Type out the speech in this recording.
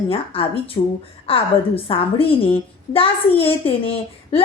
અહીંયા આવી છું. આ બધું સાંભળીને દાસીએ તેને